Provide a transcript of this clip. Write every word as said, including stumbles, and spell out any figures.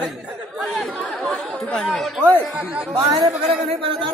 ओए बाहर पकड़ेगा नहीं।